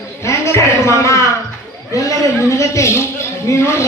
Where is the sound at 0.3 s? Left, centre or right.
Left.